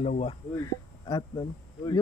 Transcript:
At